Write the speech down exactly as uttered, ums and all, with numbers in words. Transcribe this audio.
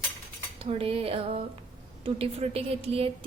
थोडे टुटी फ्रुटी घेतली आहे.